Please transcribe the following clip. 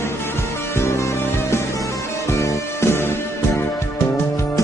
(no speech)